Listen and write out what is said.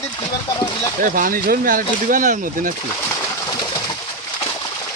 এ পানি শোন, আর একটু দিবা না ওর মধ্যে নাকি?